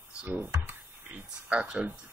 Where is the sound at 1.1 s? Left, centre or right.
Centre.